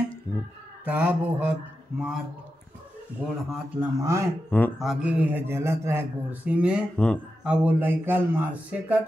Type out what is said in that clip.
तब वो ह मार गोड़ हाथ लमाए, आगी भी ह जलत रहे गोरसी में। अब वो लइका ल मार सेकत।